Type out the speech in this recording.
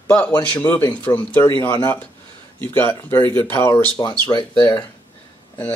But once you're moving from 30 on up, you've got very good power response right there. And